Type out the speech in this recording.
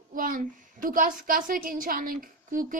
Բան, դուք կասեք ինչ անենք, դուք։